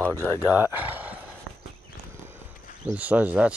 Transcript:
Logs I got. Look at the size of that.